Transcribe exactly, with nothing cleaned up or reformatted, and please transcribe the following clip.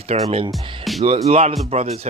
Thurman. A lot of the brothers.